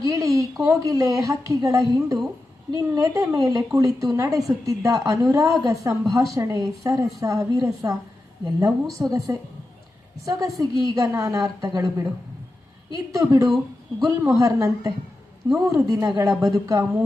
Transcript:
ಗಿಳಿ ಕೋಗಿಲೆ ಹಕ್ಕಿಗಳ ಹಿಂಡು ನಿನ್ನೆದೆ ಮೇಲೆ ಕುಳಿತು ನಡೆಸುತ್ತಿದ್ದ ಅನುರಾಗ ಸಂಭಾಷಣೆ, ಸರಸ ವಿರಸ ಎಲ್ಲವೂ ಸೊಗಸೆ. ಸೊಗಸಿಗೀಗ ನಾನಾರ್ಥಗಳು ಬಿಡು, ಇದ್ದು ಬಿಡು ಗುಲ್ಮೊಹರ್ನಂತೆ. 100 ದಿನಗಳ ಬದುಕ.